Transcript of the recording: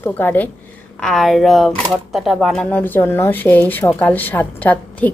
কুকারে। আর ভর্তাটা বানানোর জন্য সেই সকাল 7টার থেকে।